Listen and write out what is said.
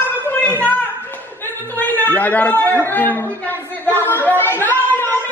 Between us. It's between us. Y'all gotta. We can't sit down together.